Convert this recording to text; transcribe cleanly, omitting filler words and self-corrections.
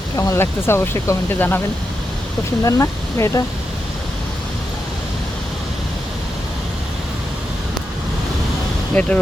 কেমন লাগতেছে অবশ্যই কমেন্টে জানাবেন। খুব সুন্দর না গাড়িটা? গাড়িটার।